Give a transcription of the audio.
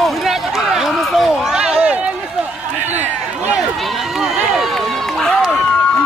Helmets on.